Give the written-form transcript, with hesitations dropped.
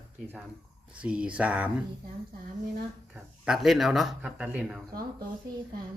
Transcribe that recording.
43 43 433นี่เนาะ ครับ ตัดเล่นเอาเนาะ ครับตัดเล่นเอาครับ สองตัว43